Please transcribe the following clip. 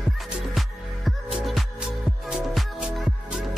(no speech)